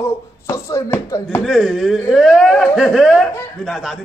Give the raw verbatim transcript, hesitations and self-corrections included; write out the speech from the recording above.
Soso eme kan. Dene. Mina.